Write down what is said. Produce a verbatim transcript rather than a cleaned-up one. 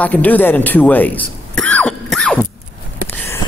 I can do that in two ways.